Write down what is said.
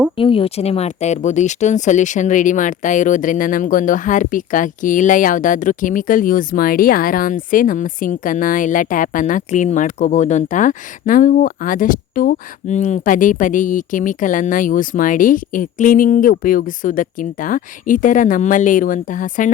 ನೀವು ಯೋಚನೆ ಮಾಡ್ತಾ ಇರ್ಬೋದು, ಇಷ್ಟೊಂದು ಸೊಲ್ಯೂಷನ್ ರೆಡಿ ಮಾಡ್ತಾ ಇರೋದ್ರಿಂದ ನಮಗೊಂದು ಹಾರ್ಪಿಕ್ ಹಾಕಿ ಇಲ್ಲ ಯಾವುದಾದ್ರೂ ಕೆಮಿಕಲ್ ಯೂಸ್ ಮಾಡಿ ಆರಾಮ್ಸೆ ನಮ್ಮ ಸಿಂಕನ್ನು ಇಲ್ಲ ಟ್ಯಾಪನ್ನು ಕ್ಲೀನ್ ಮಾಡ್ಕೋಬೋದು ಅಂತ. ನಾವು ಆದಷ್ಟು ಪದೇ ಪದೇ ಈ ಕೆಮಿಕಲನ್ನು ಯೂಸ್ ಮಾಡಿ ಕ್ಲೀನಿಂಗ್ಗೆ ಉಪಯೋಗಿಸೋದಕ್ಕಿಂತ ಈ ಥರ ನಮ್ಮಲ್ಲೇ ಇರುವಂತಹ ಸಣ್ಣ.